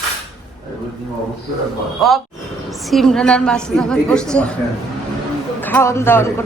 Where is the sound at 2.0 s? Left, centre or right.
Centre.